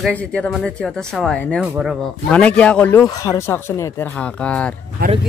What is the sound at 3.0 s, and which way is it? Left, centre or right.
Speech, left.